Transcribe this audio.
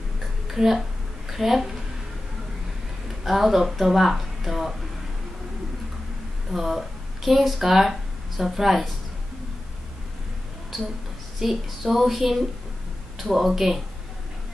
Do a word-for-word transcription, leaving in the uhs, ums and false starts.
Crept out of the box. The, the king's guard surprised to see saw him to again.